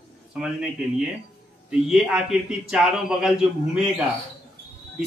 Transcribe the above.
समझने के लिए। तो ये आकृति चारों बगल जो घूमेगा।